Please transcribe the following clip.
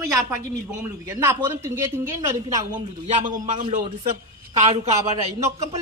Yarpagi milbongém lubige. Napodém tíngge tíngge no édémpin agomém ludung. Yaméng ommangém lodísém karu kabarai. Nokkémpé.